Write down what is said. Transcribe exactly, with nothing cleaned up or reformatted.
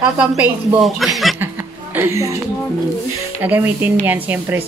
Pang Facebook. Gagamitin yan, siyempre.